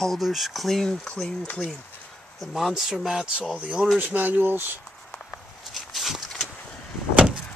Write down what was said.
Holders, clean, clean, clean. The monster mats, all the owner's manuals.